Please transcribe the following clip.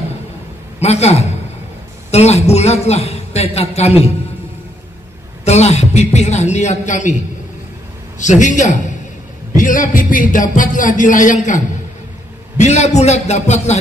Maka telah bulatlah tekad kami, telah pipihlah niat kami, sehingga bila pipih dapatlah dilayangkan, bila bulat dapatlah.